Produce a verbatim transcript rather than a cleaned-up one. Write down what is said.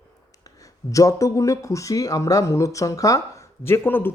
যতগুলো খুশি আমরা মূলদ সংখ্যা যে কোনো দুটো।